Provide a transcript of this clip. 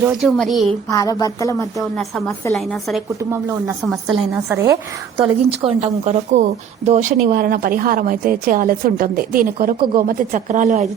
రోజు మరి భార్యాభర్తల మధ్య ఉన్న సమస్యలైనా సరే, కుటుంబంలో ఉన్న సమస్యలైనా సరే తొలగించుకోవటం కొరకు దోష నివారణ పరిహారం అయితే చేయాల్సి ఉంటుంది. దీని కొరకు గోమతి చక్రాలు 5.